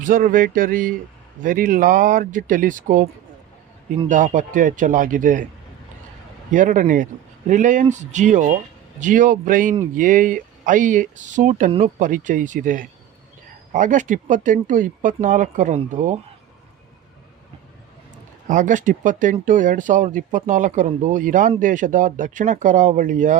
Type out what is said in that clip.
Observatory very large telescope ಇಂದ ಪತ್ತೆ ಹಚ್ಚಲಾಗಿದೆ. ಎರಡನೆಯದು, ರಿಲಯನ್ಸ್ ಜಿಯೋ ಜಿಯೋ ಬ್ರೈನ್ AI ಸೂಟನ್ನು ಪರಿಚಯಿಸಿದೆ. ಆಗಸ್ಟ್ 28, 24ರಂದು, ಆಗಸ್ಟ್ 28, 2024ರಂದು ಇರಾನ್ ದೇಶದ ದಕ್ಷಿಣ ಕರಾವಳಿಯ.